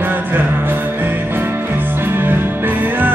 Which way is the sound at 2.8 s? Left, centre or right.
Right.